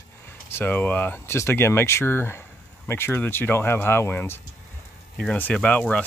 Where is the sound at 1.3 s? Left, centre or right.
Left.